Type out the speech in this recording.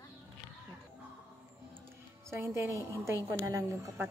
So, hintayin ko na lang yung kapatid.